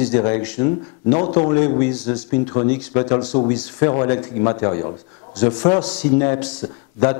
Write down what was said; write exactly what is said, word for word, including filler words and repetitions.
Direction, not only with spintronics, but also with ferroelectric materials. The first synapse that